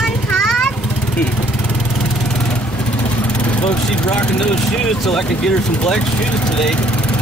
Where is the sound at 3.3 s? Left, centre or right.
Left.